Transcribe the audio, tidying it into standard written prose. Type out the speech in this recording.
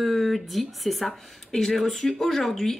Jeudi, c'est ça. Et je l'ai reçu aujourd'hui.